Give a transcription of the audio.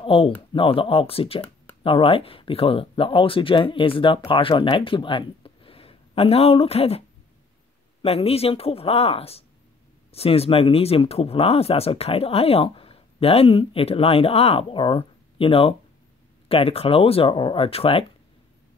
O, not the oxygen, all right? Because the oxygen is the partial negative end. And now look at magnesium 2 plus. Since magnesium 2 plus, that's a cation, then it lined up or, you know, get closer or attract.